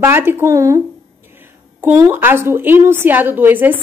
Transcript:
Bate com as do enunciado do exercício.